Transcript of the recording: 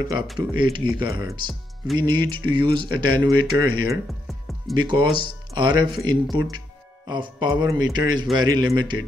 Up to 8 GHz. We need to use attenuator here because RF input of power meter is very limited.